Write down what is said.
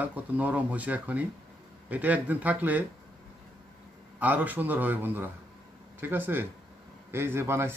কত নরম হয়েছে এখনই। এটা একদিন থাকলে আরো সুন্দর হবে বন্ধুরা, ঠিক আছে? এই যে বানাইছি।